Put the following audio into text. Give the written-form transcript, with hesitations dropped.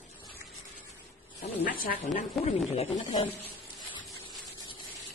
Đó, mình massage khoảng 5 phút thì mình rửa cho nó thơm.